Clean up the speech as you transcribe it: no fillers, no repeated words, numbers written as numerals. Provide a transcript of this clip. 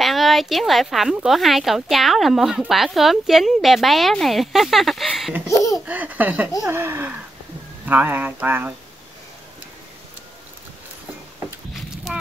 Bạn ơi, chiến lợi phẩm của hai cậu cháu là một quả khóm chín bé bé này. Hỏi ăn, con ăn đi.